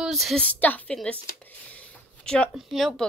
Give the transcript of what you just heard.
Stuff in this notebook.